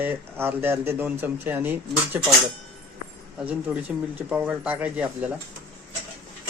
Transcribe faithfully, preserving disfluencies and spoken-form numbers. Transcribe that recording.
अर्धे अर्धे दोन चमचे आणि मिरची पावडर, अजून थोडीशी मिरची पावडर टाकायची आपल्याला.